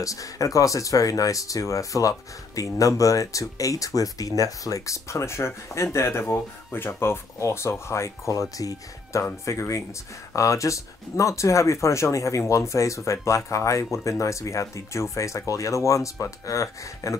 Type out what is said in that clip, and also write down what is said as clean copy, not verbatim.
And of course, it's very nice to fill up the number to 8 with the Netflix Punisher and Daredevil, which are both also high quality done figurines. Just not too happy with Punisher only having one face with a black eye. Would have been nice if he had the dual face like all the other ones, but and of